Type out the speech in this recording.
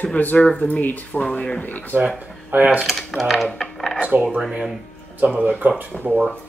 To preserve the meat for a later date. So I asked Skoll to bring me in some of the cooked boar.